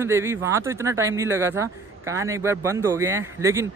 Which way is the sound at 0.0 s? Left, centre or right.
Centre.